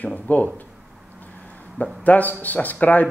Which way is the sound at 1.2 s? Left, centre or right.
Left.